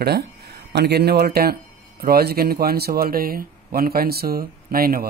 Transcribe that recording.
ఇక్కడ మనకి ఎన్ని ఇవ్వాలి? 10 రాజుకి ఎన్ని కాయిన్స్ ఇవ్వాలి? 1 కాయిన్స్ 9 ఇవ్వాలి.